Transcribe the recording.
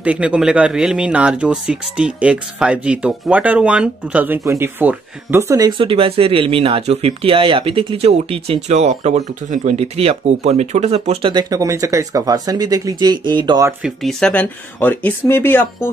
देखने को मिलेगा Realme Narzo 60X 5G। तो Q1 2024। दोस्तों नेक्स्ट जो डिवाइस है Realme Narzo 50i, यहाँ पे देख लीजिए OT change log अक्टूबर 2023। आपको ऊपर में छोटा सा पोस्टर देखने को मिल सका, इसका वर्जन भी देख लीजिए A.57 और इसमें भी आपको